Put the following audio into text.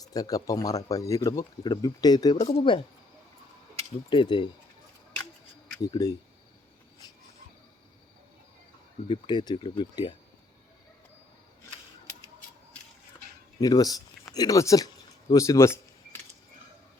त्या गप्पा मारायला पाहिजे. इकडं बघ, इकडं बिबट्या येते बरं का बाबा, बिबट्या येते इकडे, बिबट्या येतो इकडे बिबट्या. नीट बस, नीट बस, चल व्यवस्थित बस.